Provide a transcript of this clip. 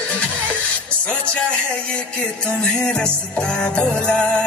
सोचा है ये कि तुम्हें रास्ता बोला।